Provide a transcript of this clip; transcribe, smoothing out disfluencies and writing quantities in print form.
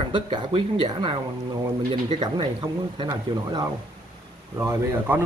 Tất cả quý khán giả nào mà ngồi mình nhìn cái cảnh này không có thể nào chịu nổi đâu. Rồi bây giờ có nước.